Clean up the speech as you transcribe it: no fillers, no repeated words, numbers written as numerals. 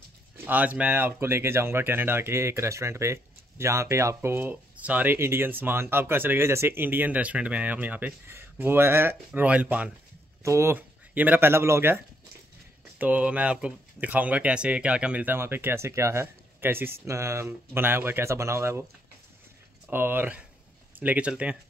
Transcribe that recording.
आज मैं आपको लेके जाऊंगा कनाडा के एक रेस्टोरेंट पे, जहाँ पे आपको सारे इंडियन सामान, आपको ऐसा लगेगा जैसे इंडियन रेस्टोरेंट में आए हम यहाँ पे। वो है रॉयल पान। तो ये मेरा पहला व्लॉग है, तो मैं आपको दिखाऊंगा कैसे क्या क्या मिलता है वहाँ पे, कैसे क्या है, कैसी बनाया हुआ है, कैसा बना हुआ है वो। और लेके चलते हैं।